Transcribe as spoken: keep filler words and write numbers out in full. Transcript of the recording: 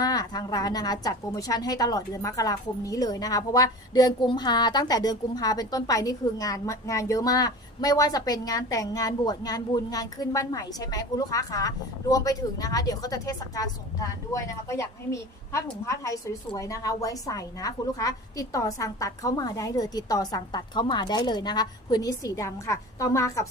ทางร้านนะคะ จัดโปรโมชั่นให้ตลอดเดือนมกราคมนี้เลยนะคะ เพราะว่าเดือนกุมภาตั้งแต่เดือนกุมภาเป็นต้นไปนี่คืองานงานเยอะมาก ไม่ว่าจะเป็นงานแต่งงานบวชงานบุญงานขึ้นบ้านใหม่ใช่ไหมคุณลูกค้าคะรวมไปถึงนะคะ เดี๋ยวก็จะเทศกาลสงกรานต์ด้วยนะคะ ก็อยากให้มีผ้าถุงผ้าไทยสวยๆนะคะ ไว้ใส่นะ คุณลูกค้าติดต่อสั่งตัดเข้ามาได้เลย ติดต่อสั่งตัดเข้ามาได้เลยนะคะผืนนี้สีดำค่ะ ต่อมากับ